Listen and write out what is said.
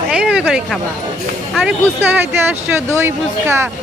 এইভাবে করে খাবা। আরে ফুচকা খাইতে আসছো, দই ফুচকা।